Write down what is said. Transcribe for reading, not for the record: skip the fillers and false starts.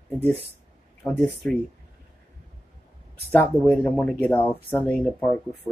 On disc 3, Stop the Way That I Want to Get Off, Sunday in the Park with